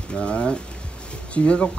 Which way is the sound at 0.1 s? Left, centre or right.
Left.